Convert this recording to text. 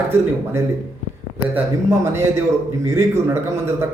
ನೀವು ಮನೆಯಲ್ಲಿ, ಆಯ್ತಾ? ನಿಮ್ಮ ಮನೆಯ ದೇವರು, ನಿಮ್ಮ ಹಿರೀಕರು ನಡ್ಕೊಂಬಂದಿರ್ತಕ್ಕಂಥ.